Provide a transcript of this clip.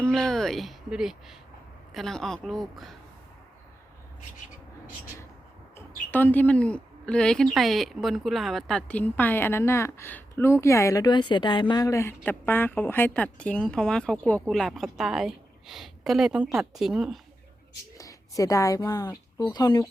มเลย ดูดิ กำลังออกลูก ต้นที่มันเลื้อยขึ้นไปบนกุหลาบอะตัดทิ้งไป อันนั้นน่ะ ลูกใหญ่แล้วด้วยเสียดายมากเลย แต่ป้าเขาให้ตัดทิ้ง เพราะว่าเขากลัวกุหลาบเขาตาย ก็เลยต้องตัดทิ้ง เสียดายมาก ลูกเท่านิ้ว